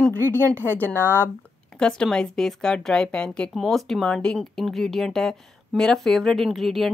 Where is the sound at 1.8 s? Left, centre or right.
Centre.